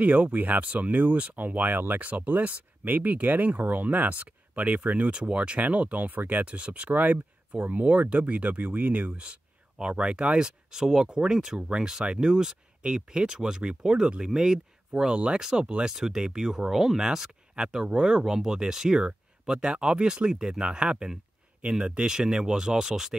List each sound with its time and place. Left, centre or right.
0.0 s speech: right
4.3 s a sound: right
4.7 s speech: right
6.4 s speech: right
6.9 s speech: right
10.7 s speech: centre